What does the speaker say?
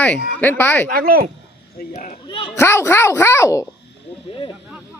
เล่นไป หลังลง เข้าเข้าเข้า